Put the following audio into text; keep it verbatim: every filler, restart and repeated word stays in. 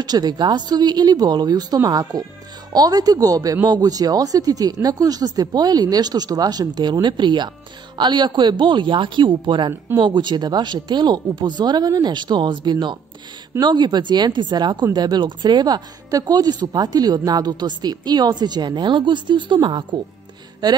Grčeve gasovi ili bolovi u stomaku. Ove tegobe moguće je osetiti nakon što ste pojeli nešto što vašem telu ne prija. Ali ako je bol jak i uporan, moguće je da vaše telo upozorava na nešto ozbiljno. Mnogi pacijenti sa rakom debelog creva takođe su patili od nadutosti i osjećaja nelagosti u stomaku.